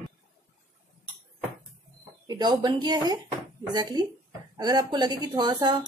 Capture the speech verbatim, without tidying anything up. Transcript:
ये डो बन गया है एग्जैक्टली। अगर आपको लगे कि थोड़ा सा।